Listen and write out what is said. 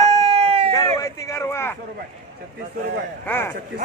गरवा आहे ती गरवा. 3600 रुपये. हा.